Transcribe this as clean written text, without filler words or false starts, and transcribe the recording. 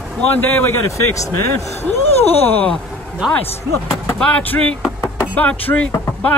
One day we get it fixed, man. Ooh, nice. Look, battery, battery, battery.